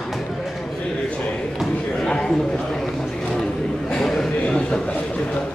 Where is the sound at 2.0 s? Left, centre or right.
Centre.